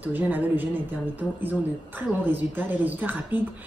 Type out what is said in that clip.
Cétogène avec le jeûne intermittent, ils ont de très bons résultats, des résultats rapides.